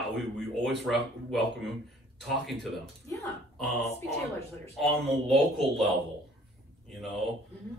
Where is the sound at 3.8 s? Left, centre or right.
Left.